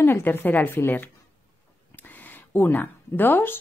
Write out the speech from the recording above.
En el tercer alfiler. 1, 2.